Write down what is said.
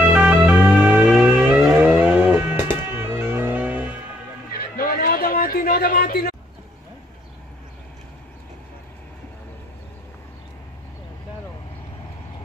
No, no, davanti, no, davanti, no.